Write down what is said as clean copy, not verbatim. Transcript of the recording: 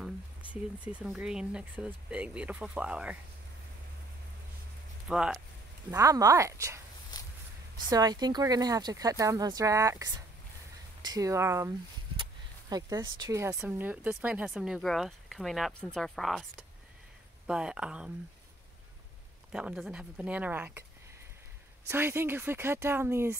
So you can see some green next to this big, beautiful flower. But not much. So I think we're gonna have to cut down those racks to, like this tree has some new, this plant has some new growth coming up since our frost. But that one doesn't have a banana rack. So I think if we cut down these